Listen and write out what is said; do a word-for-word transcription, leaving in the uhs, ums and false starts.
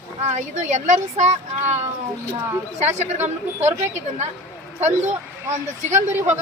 ಆ, ಇದು ಎಲ್ಲರೂ ಸಹ ಆ, ಮ- ಶಾಸಕರ ಗಮನಕ್ಕೂ ತರಬೇಕು. ಇದನ್ನ ತಂದು ಒಂದು ಸಿಗಂದೂರಿಗೆ ಹೋಗೋ.